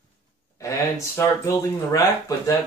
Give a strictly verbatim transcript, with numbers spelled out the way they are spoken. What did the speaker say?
and start building the rack, but that